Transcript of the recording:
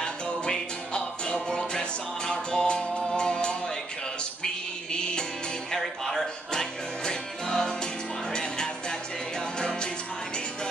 The weight of the world rests on our boy, 'cause we need Harry Potter like a great love needs water. And as that day approaches, mighty.